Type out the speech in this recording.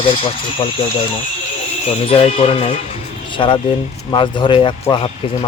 তাদের কষ্টের ফল কেউ দেয় না, তো নিজেরাই করে নেয়। সারাদিন মাছ ধরে এক পোয়া হাফ কেজি।